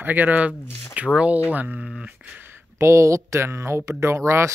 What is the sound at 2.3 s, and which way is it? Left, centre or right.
Speech, right.